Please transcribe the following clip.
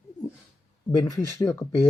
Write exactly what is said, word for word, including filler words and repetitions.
Beneficiary యొక్క పేరు.